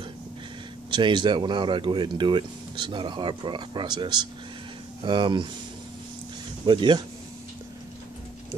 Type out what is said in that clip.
change that one out, I go ahead and do it. It's not a hard process. But yeah.